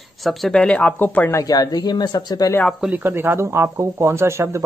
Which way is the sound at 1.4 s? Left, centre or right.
Left.